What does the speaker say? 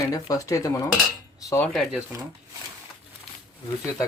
అంటే ఫస్ట్ అయితే మనం సాల్ట్ యాడ్ చేసుకున్నాం, రుచికి.